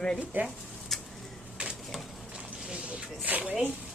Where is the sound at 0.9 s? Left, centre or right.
Centre.